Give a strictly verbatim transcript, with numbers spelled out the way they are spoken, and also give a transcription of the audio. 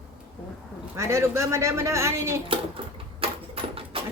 มาเด้อลูกเด้อมาเด้อมาเด้ออันนี้นี่